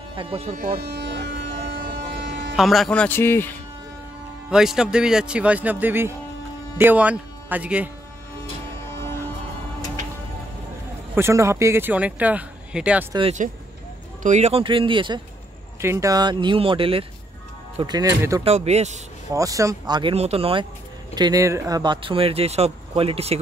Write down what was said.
এক বছর পর। আমরা এখন আছি বৈষ্ণব দেবী যাচ্ছি, বৈষ্ণব দেবী ডে 1। আজকে প্রচণ্ড হাঁপিয়ে গেছি, অনেকটা হেঁটে আসতে হয়েছে। তো এইরকম ট্রেন দিয়েছে, ট্রেনটা নিউ মডেলের। তো ট্রেনের ভেতরটাও বেশ অসাম, আগের মতো নয়। ট্রেনের বাথরুমের যে সব কোয়ালিটি সেগুলো।